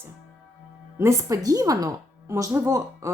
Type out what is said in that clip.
Несподівано, можливо,